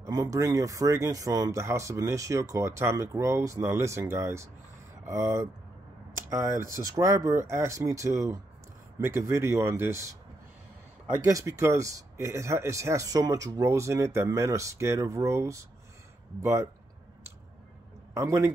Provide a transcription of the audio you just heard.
I'm gonna bring you a fragrance from the House of Initio called Atomic Rose. Now listen, guys, a subscriber asked me to make a video on this. I guess because it has so much rose in it that men are scared of rose. But I'm gonna